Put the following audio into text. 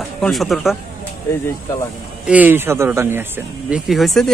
কোন 17টা? এই যে এই 17টা নিয়ে আসছেন, বিক্রি হয়েছে?